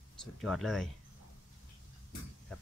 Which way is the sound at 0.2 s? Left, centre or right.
Centre.